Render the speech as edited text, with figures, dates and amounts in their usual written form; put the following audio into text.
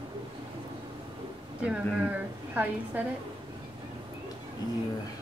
Do you remember how you said it? Yeah.